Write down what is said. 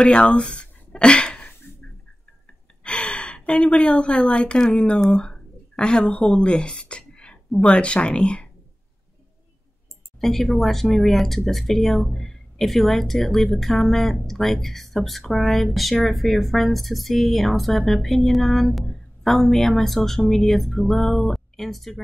Else? Anybody else I like, you know, I have a whole list, but SHINee. Thank you for watching me react to this video. If you liked it, leave a comment, like, subscribe, share it for your friends to see and also have an opinion on. Follow me on my social medias below, Instagram.